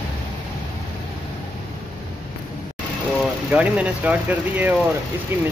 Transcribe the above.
तो गाड़ी मैंने स्टार्ट कर दी है और इसकी।